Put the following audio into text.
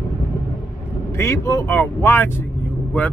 People are watching you whether